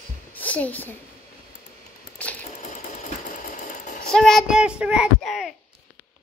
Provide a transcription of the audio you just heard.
Station. Surrender, surrender!